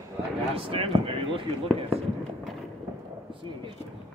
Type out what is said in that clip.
You're just standing there. You look at something. See.